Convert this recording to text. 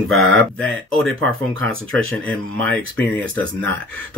Vibe that Eau de Parfum concentration, in my experience, does not.